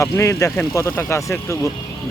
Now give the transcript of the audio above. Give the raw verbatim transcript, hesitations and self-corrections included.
আপনি দেখেন কত টাকা আছে একটু।